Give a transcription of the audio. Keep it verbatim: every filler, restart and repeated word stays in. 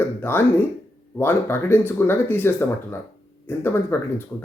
దాన్ని వాళ్ళు ప్రకటించుకున్నాక తీసేస్తామంటున్నారు. ఎంతమంది ప్రకటించుకుంటారు?